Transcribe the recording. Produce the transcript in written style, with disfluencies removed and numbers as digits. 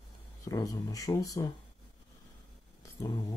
Сразу нашелся. С Новым.